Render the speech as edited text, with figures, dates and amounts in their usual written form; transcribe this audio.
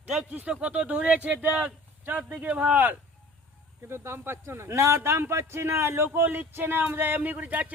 দেখছিস তো কত ধরেছে, দেখ চারদিকে ভাল। কিন্তু দাম পাচ্ছ না। না, দাম পাচ্ছি না, লোকও নিচ্ছে না, আমরা এমনি করে যাচ্ছি।